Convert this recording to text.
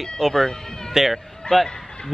Over there. But